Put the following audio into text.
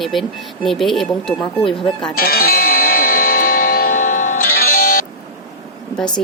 নেবে এবং তোমাকেও ওইভাবে কাটা কিংবা মারা হবে। ব্যাস।